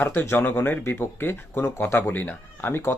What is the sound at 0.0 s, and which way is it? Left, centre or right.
Speech, left.